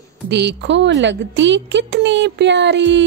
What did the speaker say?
देखो लगती कितनी प्यारी।